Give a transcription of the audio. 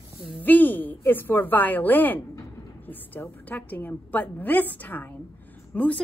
V is for violin. He's still protecting him, but this time, Moose.